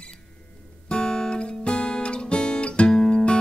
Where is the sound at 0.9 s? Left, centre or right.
Left.